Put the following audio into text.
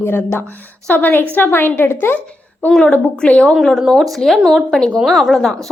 தான். ஸோ அப்போ அந்த எக்ஸ்ட்ரா பாயிண்ட் எடுத்து உங்களோட புக்லேயோ உங்களோட நோட்ஸ்லேயோ நோட் பண்ணிக்கோங்க, அவ்வளோதான்.